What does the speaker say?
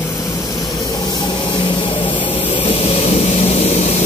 (no speech)